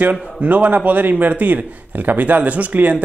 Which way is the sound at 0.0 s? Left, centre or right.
Right.